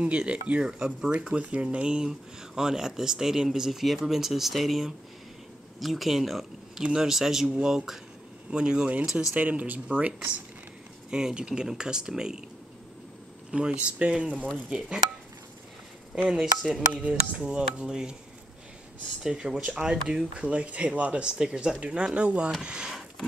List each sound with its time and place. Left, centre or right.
0.0 s speech: right; by 6.4 s centre
6.8 s speech: centre
11.1 s speech: centre
13.5 s speech: centre
16.2 s speech: centre
16.9 s speech: right
19.2 s speech: centre
21.2 s speech: centre